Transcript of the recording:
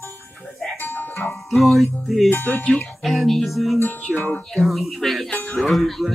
Thôi thì tôi chúc em duyên trầu cao đẹp đôi.